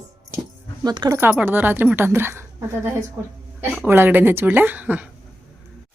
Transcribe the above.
ಮತ್ತು ಕಡೆ ಕಾಪಾಡ್ದ ರಾತ್ರಿ ಮಟ ಅಂದ್ರೆ. ಮತ್ತೆ ಅದ ಹೆಚ್ಕೊಡಿ. ಉಳ್ಳಾಗಡ್ಡೆನ ಹೆಚ್ಚಿಬಿಡ್ಲೆ? ಹಾಂ.